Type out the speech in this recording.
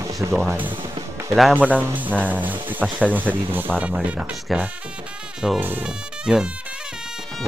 Sa Doha na. Kailangan mo lang na ipasyal yung sarili mo para ma-relax ka. So, yun.